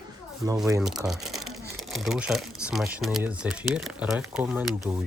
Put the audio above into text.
Новинка. Дуже смачний зефір, рекомендую.